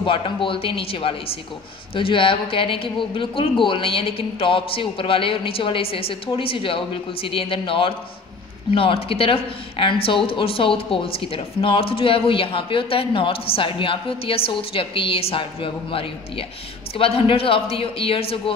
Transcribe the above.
Bottom बोलते हैं नीचे वाले हिस्से को। तो जो है वो कह रहे हैं कि वो बिल्कुल गोल नहीं है, लेकिन टॉप से ऊपर वाले और नीचे वाले हिस्से से थोड़ी सी जो है वो बिल्कुल सीधी है। In the north, north की तरफ, एंड साउथ और साउथ पोल्स की तरफ। नॉर्थ जो है वो यहाँ पे होता है, नॉर्थ साइड यहाँ पे होती है, साउथ जबकि ये साइड जो है वो हमारी होती है। उसके बाद hundred of the years ago।